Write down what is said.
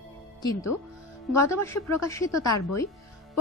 কিন্তু গত মাসে প্রকাশিত তার বই।